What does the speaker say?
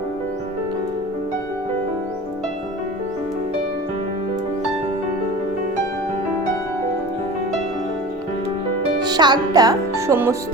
শাকটা সমস্ত।